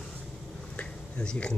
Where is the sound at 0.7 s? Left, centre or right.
Left.